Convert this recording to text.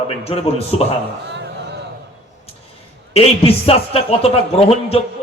জোরে বলুন সুবহানাল্লাহ। এই বিশ্বাসটা কতটা গ্রহণযোগ্য?